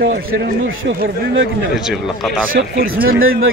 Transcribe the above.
20 ونص، شوف ربي ما قلنا. يجيب القطعة. السوق ورثنا.